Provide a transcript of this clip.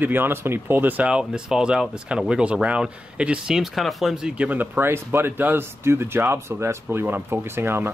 To be honest, when you pull this out and this falls out, this kind of wiggles around. It just seems kind of flimsy given the price, but it does do the job, so that's really what I'm focusing on.